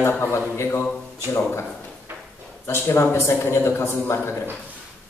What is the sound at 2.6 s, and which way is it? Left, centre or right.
Speech, left.